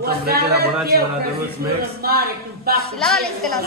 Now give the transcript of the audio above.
Prieteni, abonați-vă la Dănuț Max. Și la Alex de la